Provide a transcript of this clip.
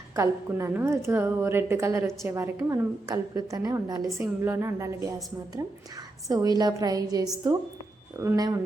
కలుపుకున్నాను. So red colour వచ్చే వరకు మనం కలుపుతూనే ఉండాలి, సిమ్లోనే ఉండాలి గ్యాస్ మాత్రం. సో ఇలా ఫ్రై చేస్తూ.